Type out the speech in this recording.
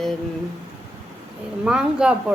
மாங்காய்.